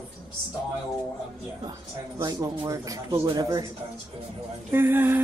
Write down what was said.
Style, yeah, light won't work, but whatever.